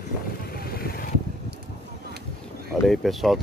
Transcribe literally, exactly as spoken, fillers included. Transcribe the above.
Olha aí, pessoal.